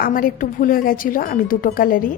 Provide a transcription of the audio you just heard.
আমার একটু ভুল হয়ে গেছিলো, আমি দুটো কালারই।